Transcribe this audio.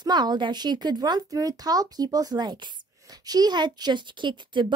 Small that she could run through tall people's legs. She had just kicked the